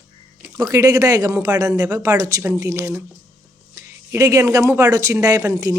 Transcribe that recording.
ಬೊಕ್ಕ ಇಡೆಗ್ ದಾಯೆ ಗಮ್ಮು ಪಾಡಂದೆ ಪಾಡೊಚ್ಚಿ ಪಂತೀನಿ ನಾನು. ಇಡೆಗೆ ಯಾನ್ ಗಮ್ಮು ಪಾಡೊಚ್ಚಿಂದಾಯ ಪಂತೀನಿ.